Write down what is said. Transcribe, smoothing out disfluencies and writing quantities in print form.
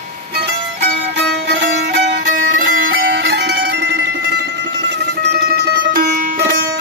(no speech)